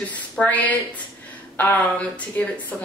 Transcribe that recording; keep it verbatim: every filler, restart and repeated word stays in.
Spray it um, to give it some